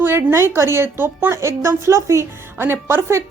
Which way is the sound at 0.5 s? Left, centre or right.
Right.